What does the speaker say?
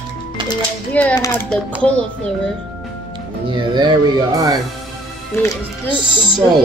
And right here I have the cola flavor. Yeah, there we go. All right. So.